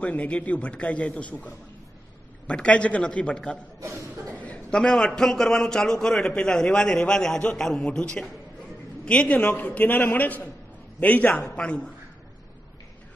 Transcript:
કોઈ નેગેટિવ ભટકાઈ જાય તો શું કરવાનું? ભટકાય છે કે નથી ભટકાતા? તમે અઠ્ઠમ કરવાનું ચાલુ કરો એટલે પેલા રેવા દે, રેવા દે, આજો તારું મોઢું છે કે ન કિનારે મળે છે ને, બેહી જા પાણીમાં.